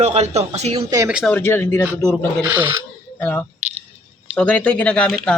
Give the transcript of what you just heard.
Local to. Kasi yung TMX na original hindi nadudurog ng ganito eh. Ano? So ganito yung ginagamit namin.